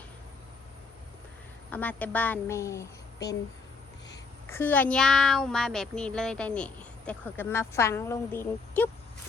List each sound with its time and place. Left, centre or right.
1.7 s a child's voice: centre
4.5 s a child's voice: centre